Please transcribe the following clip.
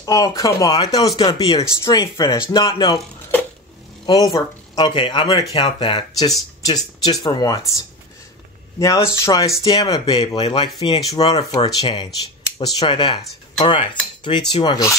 Oh, come on. I thought it was going to be an extreme finish. Not no over. Okay, I'm going to count that. Just for once. Now let's try a stamina Beyblade like Phoenix Rotor for a change. Let's try that. Alright, 3, 2, 1, go.